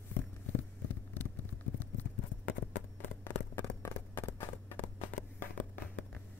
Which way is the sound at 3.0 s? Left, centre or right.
Left.